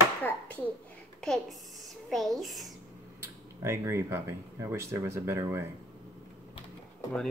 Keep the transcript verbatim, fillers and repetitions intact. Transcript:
Pig's face. I agree, Poppy. I wish there was a better way. Well,